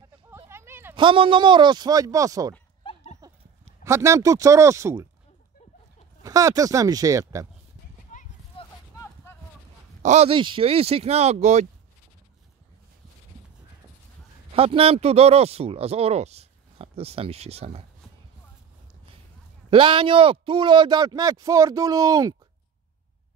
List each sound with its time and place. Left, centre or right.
0.4 s a sound: centre
0.9 s speech: right
2.8 s dog: left
3.8 s a man's voice: centre
6.2 s a man's voice: centre
8.1 s a sound: left
9.0 s a sound: centre
10.0 s speech: right
14.5 s speech: right
19.7 s a man's voice: right